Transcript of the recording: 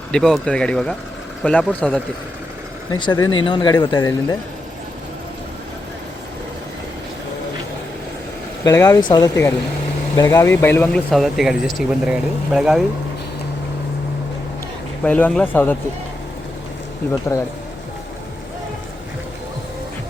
Depot ಹೋಗ್ತದೆ ಗಾಡಿ ಇವಾಗ ಕೊಲ್ಲಾಪುರ ಸವದತ್ತಿ. ನೆಕ್ಸ್ಟ್ ಅದರಿಂದ ಇನ್ನೊಂದು ಗಾಡಿ ಬರ್ತಾ ಇದೆ ಇಲ್ಲಿಂದ, ಬೆಳಗಾವಿ ಸವದತ್ತಿ ಗಾಡಿ. ಬೆಳಗಾವಿ ಬೈಲಹೊಂಗಲ ಸವದತ್ತಿ ಗಾಡಿ ಜಸ್ಟ್ ಈಗ ಬಂದರೆ ಗಾಡಿ. ಬೆಳಗಾವಿ ಬೈಲಹೊಂಗಲ ಸವದತ್ತಿ ಇಲ್ಲಿ ಬರ್ತಾರೆ ಗಾಡಿ.